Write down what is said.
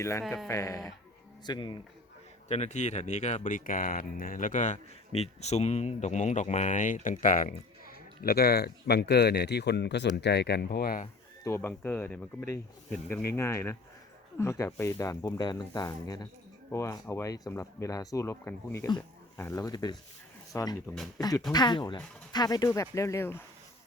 ร้านกาแฟ ซึ่ง เจ้าหน้าที่แถวนี้ก็บริการนะ แล้วก็มีซุ้มดอกมงดอกไม้ต่างๆ แล้วก็บังเกอร์เนี่ยที่คนก็สนใจกัน เพราะว่าตัวบังเกอร์เนี่ยมันก็ไม่ได้เห็นกันง่ายๆนะ นอกจากไปด่านพรมแดนต่างๆเงี้ยนะ เพราะว่าเอาไว้สำหรับเวลาสู้รบกันพวกนี้ก็จะเราก็จะไป ซ่อนอยู่ตรงนั้น เป็นจุดท่องเที่ยวแหละ พาไปดูแบบเร็วๆ